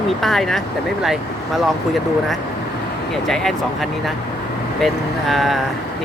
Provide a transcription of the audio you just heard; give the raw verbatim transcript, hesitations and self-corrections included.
มีป้ายนะ แต่ไม่เป็นไร มาลองคุยกันดูนะ เนี่ยใจแอนสองคันนี้นะ เป็นอ่า